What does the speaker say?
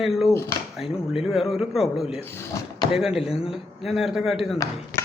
ഉള്ളൂ. അതിന് ഉള്ളിൽ വേറെ ഒരു പ്രോബ്ലം ഇല്ല. ഇതേ കണ്ടില്ലേ നിങ്ങൾ, ഞാൻ നേരത്തെ കാട്ടി തന്നില്ലേ.